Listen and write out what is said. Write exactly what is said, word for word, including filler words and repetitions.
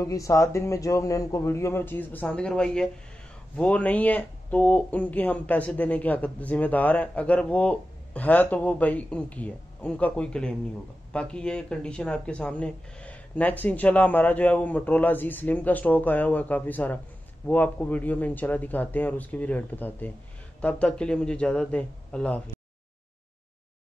होगी। सात दिन में जो हमने उनको वीडियो में चीज़ पसंद करवाई है वो नहीं है तो उनके हम पैसे देने के हक ज़िम्मेदार हैं। अगर वो है तो वो भाई उनकी है, उनका कोई क्लेम नहीं होगा। बाकी ये कंडीशन आपके सामने। नेक्स्ट इंशाल्लाह हमारा जो है वो मोटोरोला जी स्लिम का स्टॉक आया हुआ है काफ़ी सारा, वो आपको वीडियो में इंशाल्लाह दिखाते हैं और उसके भी रेट बताते हैं। तब तक के लिए मुझे इजाज़त दें, अल्लाह हाफ़िज़।